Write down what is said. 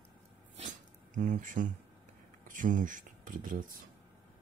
Ну, в общем, к чему еще тут придраться?